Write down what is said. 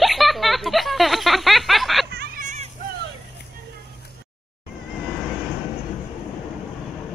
Sa COVID.